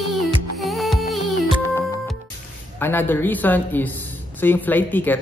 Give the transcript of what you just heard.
Another reason is, so yung flight ticket.